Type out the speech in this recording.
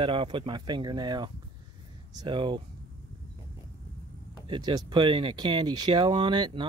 That off with my fingernail. So it's just putting a candy shell on it, and